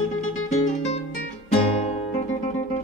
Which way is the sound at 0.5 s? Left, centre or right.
Left.